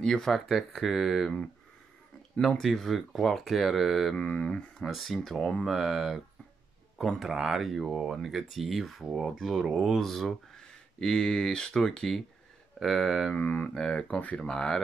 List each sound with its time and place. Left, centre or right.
0.0 s speech: centre
0.5 s speech: centre
2.4 s speech: centre
4.2 s speech: left
4.8 s speech: centre
9.9 s speech: centre
13.7 s speech: centre
14.5 s speech: centre